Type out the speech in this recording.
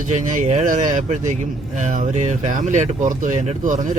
വെച്ച് കഴിഞ്ഞാൽ 7:30 ആയപ്പോഴത്തേക്കും അവർ ഫാമിലിയായിട്ട് പുറത്ത് പോയി. എന്റെ അടുത്ത് പറഞ്ഞു.